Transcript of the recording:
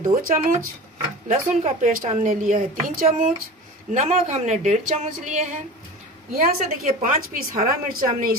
2 चम्मच, लहसुन का पेस्ट हमने लिया है 3 चम्मच, नमक हमने 1.5 चम्मच लिए हैं। यहाँ से देखिए 5 पीस हरा मिर्च हमने।